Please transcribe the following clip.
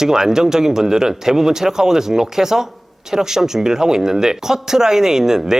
지금 안정적인 분들은 대부분 체력학원을 등록해서 체력시험 준비를 하고 있는데 커트라인에 있는 내